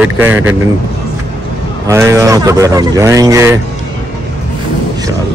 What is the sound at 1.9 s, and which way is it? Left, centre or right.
Speech, centre.